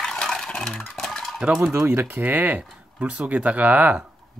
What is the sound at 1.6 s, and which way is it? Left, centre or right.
Speech, right.